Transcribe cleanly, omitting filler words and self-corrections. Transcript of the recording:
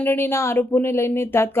મંડળીના આરોપોને લઈને તાત્કાલિક.